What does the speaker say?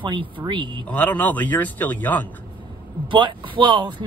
23. Oh, I don't know. The year's still young. But, well,